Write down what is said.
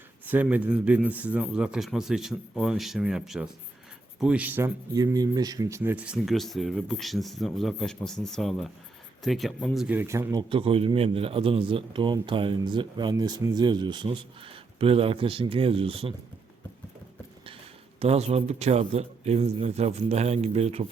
Sevmediğiniz birinin sizden uzaklaşması için olan işlemi yapacağız. Bu işlem 20-25 gün içinde etkisini gösterir ve bu kişinin sizden uzaklaşmasını sağlar. Tek yapmanız gereken nokta koyduğum yerlere adınızı, doğum tarihinizi ve anne isminizi yazıyorsunuz. Buraya da arkadaşınkini yazıyorsun. Daha sonra bu kağıdı evinizin etrafında herhangi bir yere